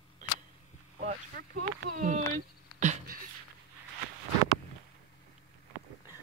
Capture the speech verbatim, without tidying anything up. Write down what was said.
Watch for poo-poos.